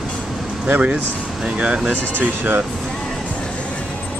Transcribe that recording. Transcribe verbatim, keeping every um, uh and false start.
There he is. There you go, and there's his t-shirt.